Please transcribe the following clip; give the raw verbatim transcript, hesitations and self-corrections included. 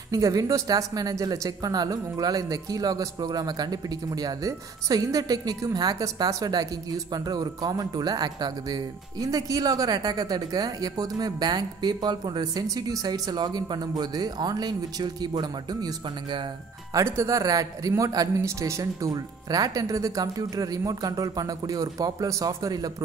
நீங்கள் Windows task மேனேஜரில் check பண்ணாலும் உங்களால் இந்த கீ லாகர்ஸ் ப்ரோக்ராமை கண்டுபிடிக்க முடியாது. ஸோ இந்த டெக்னிக்கும் ஹேக்கர்ஸ் பாஸ்வேர்ட் ஹேக்கிங்க்கு யூஸ் பண்ணுற ஒரு காமன் டூலாக ஆக்ட் ஆகுது. இந்த கீ லாகர் அட்டாக்கை தடுக்க எப்போதுமே பேங்க், பேபால் போன்ற சென்சிட்டிவ் சைட்ஸை லாகின் பண்ணும்போது ஆன்லைன் விர்ச்சுவல் கீபோர்டை மட்டும் யூஸ் பண்ணுங்க. அடுத்ததாக rate, remote administration tool. ரேட்ன்றது கம்ப்யூட்டரை ரிமோட் கண்ட்ரோல் பண்ணக்கூடிய ஒரு பாப்புலர் சாஃப்ட்வேர் இல்லை.